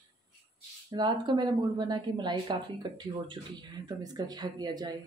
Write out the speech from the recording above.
रात को मेरा मूड बना कि मलाई काफ़ी इकट्ठी हो चुकी है, तो इसका क्या किया जाए।